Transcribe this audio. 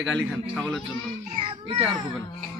গালি খান ছাগলের জন্য, এটা আর হবে না।